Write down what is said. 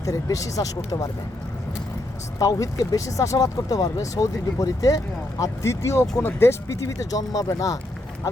বেশি চাষ করতে পারবে, তাওহীদকে বেশি চাষাবাদ করতে পারবে সৌদির বিপরীতে, আর দ্বিতীয় কোনো দেশ পৃথিবীতে জন্মাবে না।